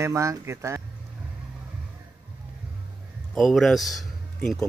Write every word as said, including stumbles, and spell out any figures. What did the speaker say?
Man que está Obras inconclusas.